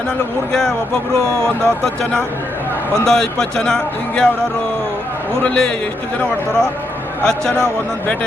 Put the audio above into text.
ಊರಿಗೆ ಒಬ್ಬೊಬ್ಬರು ಒಂದು 10 ಜನ, ಒಂದು 20 ಜನ, ಹಿಂಗೆ ಅವ್ರವ್ರು ಊರಲ್ಲಿ ಎಷ್ಟು ಜನ ಹೊಡ್ತಾರೋ ಅಷ್ಟು ಜನ ಒಂದೊಂದು ಬೇಟೆ.